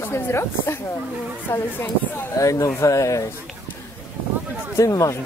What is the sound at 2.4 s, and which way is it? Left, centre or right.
Speech, left.